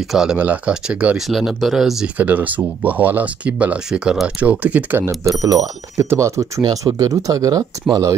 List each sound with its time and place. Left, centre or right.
0.1 s speech: centre
0.4 s speech: centre
2.1 s speech: centre
5.0 s speech: right
6.6 s speech: right